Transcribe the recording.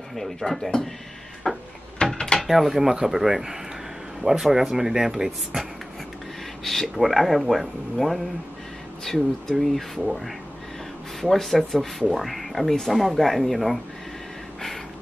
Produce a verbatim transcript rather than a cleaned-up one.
I nearly dropped that. Y'all look at my cupboard, right? Why the fuck I got so many damn plates? Shit, what I have what? One, two, three, four. Four sets of four. I mean, some I've gotten, you know,